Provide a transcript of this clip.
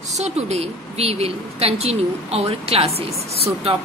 So today we will continue our classes. So topic.